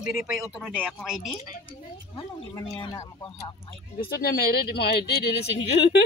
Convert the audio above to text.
Verify otro day akong ID. Ano di man niya na makuha sa akong ID? Gusto niya married, mga ID, dili single.